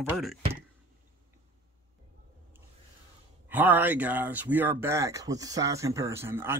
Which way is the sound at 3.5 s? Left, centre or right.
Centre.